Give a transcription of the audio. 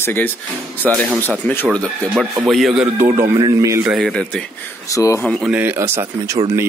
Guys सारे हम साथ में छोड़ सकते हैं। बट वही अगर दो डोमिनेंट मेल रहते सो हम उन्हें साथ में छोड़ नहीं।